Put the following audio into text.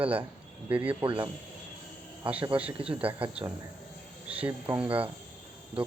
বেলা বেরিয়ে পড়লাম আশেপাশে কিছু দেখার জন্যে। শিবগঙ্গা।